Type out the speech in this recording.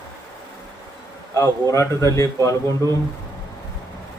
ಆ ಹೋರಾಟದಲ್ಲಿ ಪಾಲ್ಗೊಂಡು.